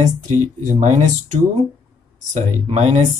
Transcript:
3 minus 2, sorry, minus.